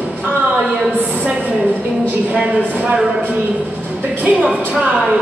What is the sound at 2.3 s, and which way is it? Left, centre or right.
Speech, right.